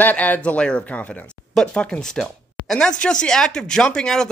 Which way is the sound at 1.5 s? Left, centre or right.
Centre.